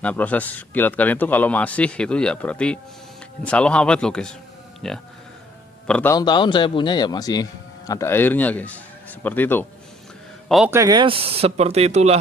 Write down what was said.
Nah, proses kilatkan itu kalau masih itu ya berarti insya Allah awet loh guys ya. Bertahun-tahun saya punya ya masih ada airnya guys, seperti itu. Oke guys, seperti itulah.